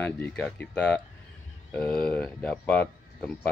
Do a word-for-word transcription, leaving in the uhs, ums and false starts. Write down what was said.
Jika kita eh, dapat tempat.